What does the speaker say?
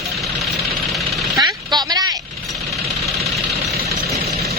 ฮะ เกาะไม่ได้